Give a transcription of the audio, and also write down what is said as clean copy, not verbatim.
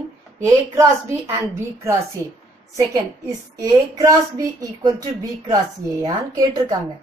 A cross B and B cross A. Second, is A cross B equal to B cross A ன்னு கேட்டிருக்காங்க.